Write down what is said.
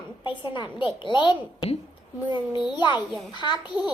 ไปสนามเด็กเล่น เมืองนี้ใหญ่อย่างภาพที่เห็น